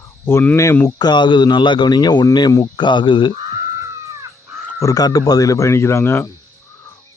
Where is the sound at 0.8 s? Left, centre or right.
Left.